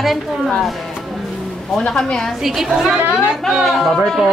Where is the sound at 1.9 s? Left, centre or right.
Centre.